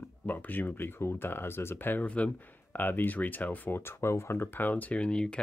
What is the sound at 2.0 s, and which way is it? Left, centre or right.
Speech, left.